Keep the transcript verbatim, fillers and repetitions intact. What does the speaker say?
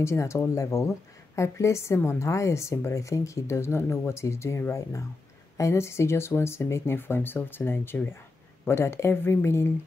At all level. I place him on high esteem, but I think he does not know what he's doing right now. I notice he just wants to make name for himself to Nigeria, but at every meaning.